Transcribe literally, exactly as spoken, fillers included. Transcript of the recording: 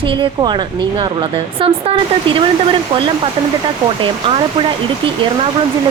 ദിശയിലേക്കോ ആണ് നീങ്ങാറുള്ളത്. സംസ്ഥാനത്ത് തിരുവനന്തപുരം, കൊല്ലം, പത്തനംതിട്ട, കോട്ടയം, ആലപ്പുഴ, ഇടുക്കി, എറണാകുളം.